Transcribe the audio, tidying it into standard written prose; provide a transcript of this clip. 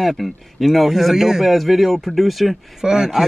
Happen. You know, he's a dope ass video producer. Fuck and I